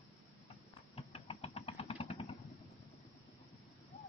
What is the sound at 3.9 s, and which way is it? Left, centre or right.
Owl, left.